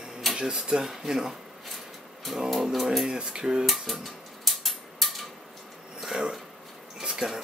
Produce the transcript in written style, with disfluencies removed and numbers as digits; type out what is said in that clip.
You just, you know, go all the way the screws and it's kind of.